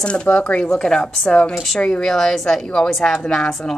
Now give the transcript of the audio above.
In the book or you look it up. So make sure you realize that you always have the mass of an